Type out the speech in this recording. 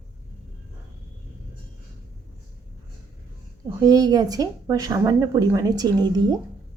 হয়েই গেছে। এবার সামান্য পরিমাণে চিনি দিয়ে।